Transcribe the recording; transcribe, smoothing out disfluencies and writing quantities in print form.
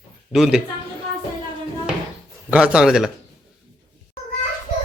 धुवून दे. चांगलं घासायला लागेल, राहू द्या. घास चांगला त्याला.